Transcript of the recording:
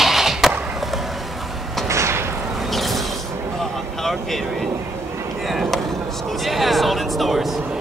Power Gatorade. Yeah. Exclusively sold in stores.